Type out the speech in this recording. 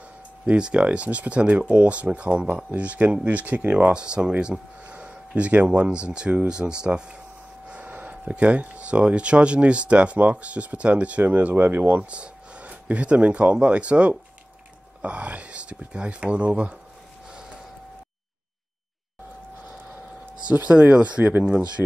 These guys, and just pretend they're awesome in combat. They're just kicking your ass for some reason. You're just getting ones and twos and stuff. Okay, so you're charging these Deathmarks, just pretend they're Terminators or whatever you want. You hit them in combat like so. Ah, you stupid guy falling over. So just pretend you got a 3-up infantry.